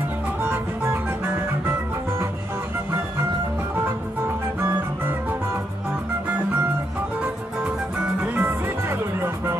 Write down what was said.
Ezekiel Orioko.